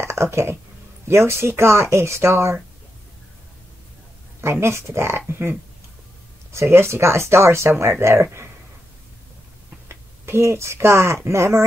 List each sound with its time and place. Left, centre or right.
0.0 s speech: right
4.4 s speech: right
6.5 s speech: right
9.8 s speech: right